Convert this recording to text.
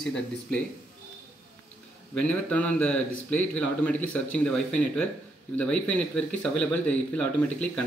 See the display. Whenever turn on the display, it will automatically searching the Wi-Fi network. If the Wi-Fi network is available, then it will automatically connect.